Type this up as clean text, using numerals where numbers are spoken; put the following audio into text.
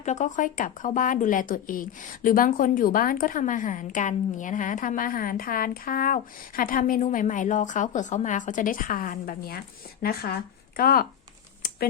แล้วก็ค่อยกลับเข้าบ้านดูแลตัวเอง หรือบางคนอยู่บ้านก็ทำอาหารกันอย่างเงี้ยนะคะทำอาหารทานข้าวหัดทำเมนูใหม่ๆรอเขาเผื่อเขามาเขาจะได้ทานแบบเนี้ยนะคะ ก็ เป็น